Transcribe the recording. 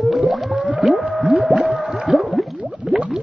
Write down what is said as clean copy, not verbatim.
(no speech)